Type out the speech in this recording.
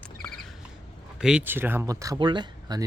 베이치를 한번 타볼래?